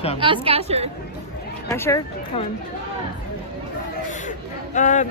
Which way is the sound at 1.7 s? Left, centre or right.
Centre.